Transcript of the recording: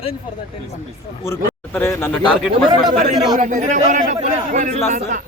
ಮಾಡ್ತಾರೆ, ನನ್ನ ಟಾರ್ಗೆಟ್ ಮಾಡ್ತಾರೆ. ಗೊತ್ತಿಲ್ಲ ಸರ್.